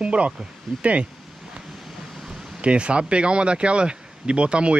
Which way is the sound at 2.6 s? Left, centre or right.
Right.